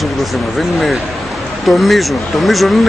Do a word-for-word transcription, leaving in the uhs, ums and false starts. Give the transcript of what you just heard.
Αυτό το θέμα. Δεν είναι το μείζον. Το μείζον είναι.